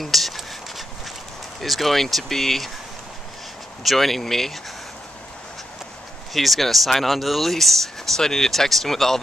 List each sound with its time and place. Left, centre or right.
0.0 s a sound: centre
1.6 s speech: centre
3.8 s speech: centre
6.3 s speech: centre